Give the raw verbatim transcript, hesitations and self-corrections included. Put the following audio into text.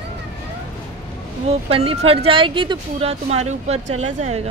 वो पन्नी फट जाएगी तो पूरा तुम्हारे ऊपर चला जाएगा।